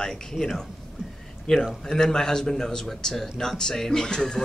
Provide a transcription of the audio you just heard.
Like, you know, and then my husband knows what to not say and what to avoid.